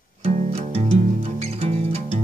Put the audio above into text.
(no speech)